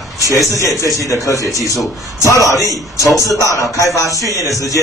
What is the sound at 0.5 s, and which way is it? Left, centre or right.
A man's voice, left.